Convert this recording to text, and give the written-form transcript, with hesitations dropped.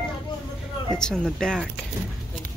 It's on the back.